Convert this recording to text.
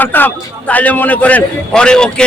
পারতাম তাহলে মনে করেন পরে ওকে।